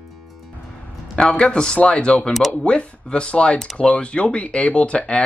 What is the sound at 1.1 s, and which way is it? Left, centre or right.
Speech, centre.